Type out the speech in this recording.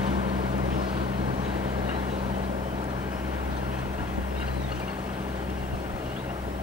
(no speech)